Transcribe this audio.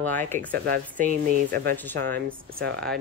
Like, except I've seen these a bunch of times, so I